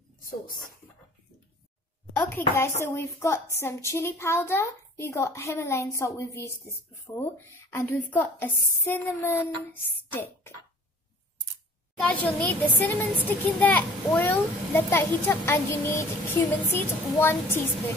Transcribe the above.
Sauce. Okay guys, so we've got some chili powder, we got Himalayan salt, we've used this before, and we've got a cinnamon stick. Guys, you'll need the cinnamon stick in there, oil, let that heat up, and you need cumin seeds, 1 teaspoon.